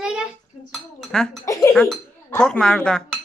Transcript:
Gel. Ha? Ha? Korkma Arda.